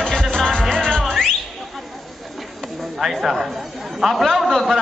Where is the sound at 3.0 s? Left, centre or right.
Centre.